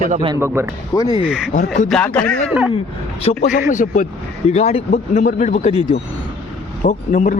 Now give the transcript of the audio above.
त्याचा फॅन बघ बरं. कोण आहे? अरे खुद. काका. शपथ सांग ना, शपथ. ही गाडी बघ, नंबर प्लेट बघ कधी येतो. हो, नंबर.